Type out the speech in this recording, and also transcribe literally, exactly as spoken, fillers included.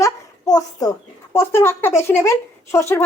পোস্ত, পোস্তর ভাগটা বেশি নেবেন, সর্ষের।